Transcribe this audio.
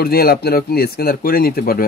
Original আপনারা কিন্তু scanner করে নিতে পারবেন।